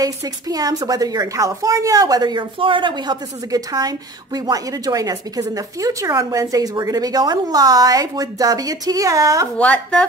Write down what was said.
6 p.m. So whether you're in California, whether you're in Florida, we hope this is a good time. We want you to join us because in the future on Wednesdays, we're going to be going live with WTF. What the